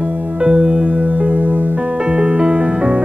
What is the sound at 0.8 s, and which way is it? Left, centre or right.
Music, right.